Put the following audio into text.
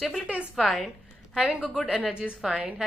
Stability is fine, having a good energy is fine.